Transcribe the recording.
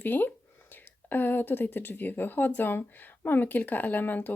Drzwi. Tutaj te drzwi wychodzą. Mamy kilka elementów.